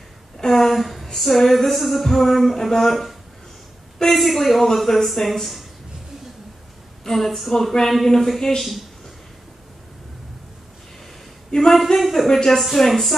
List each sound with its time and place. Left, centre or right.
0.5 s music: centre
4.1 s speech: centre
7.1 s speech: centre
11.7 s speech: centre
12.3 s speech: centre
12.5 s speech: centre